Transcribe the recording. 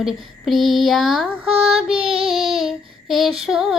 প্রিয়া হবে, এসো।